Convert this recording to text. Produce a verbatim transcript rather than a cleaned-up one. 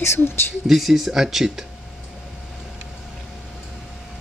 Es un cheat. This is a cheat.